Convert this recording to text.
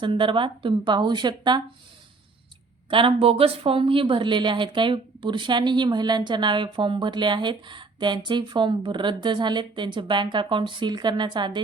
संदर्भात तुम्ही पाहू शकता, कारण बोगस फॉर्मही भरलेले आहेत. काही पुरुषांनीही महिलांच्या नावे फॉर्म भरले आहेत, त्यांचेही फॉर्म रद्द झालेत, त्यांचे bank account seal करण्याचा आदेश.